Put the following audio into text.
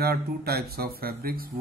There are two types of fabrics.